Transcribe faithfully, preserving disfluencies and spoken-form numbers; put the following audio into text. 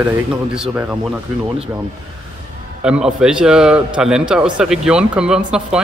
Der Gegnerin dieses Jahr bei Ramona Kühne-Hörnig werden. Ähm, auf welche Talente aus der Region können wir uns noch freuen?